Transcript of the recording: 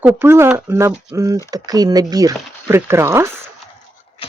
Купила такий набір прикрас.